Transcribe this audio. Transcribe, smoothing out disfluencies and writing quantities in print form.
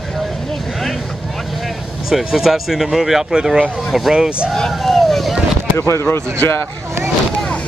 So since I've seen the movie, I'll play the role of Rose. He'll play the role of Jack.